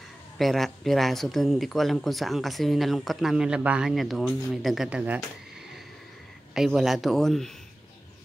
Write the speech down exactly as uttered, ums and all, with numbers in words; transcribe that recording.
Pera, piraso doon. Hindi ko alam kung saan kasi nalungkat namin labahan niya doon. May daga-daga. Ay wala doon.